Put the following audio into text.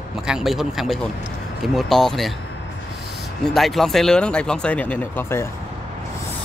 មួយខាង3ហ៊ុនខាង3ហ៊ុនគេមួលតគ្នានេះដៃប្លង់សេលើហ្នឹងដៃប្លង់សេនេះនេះប្លង់សេ។